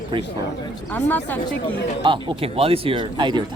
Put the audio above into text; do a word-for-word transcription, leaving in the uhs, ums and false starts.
Prefer? I'm not that picky. Ah, okay. What is your ideal type?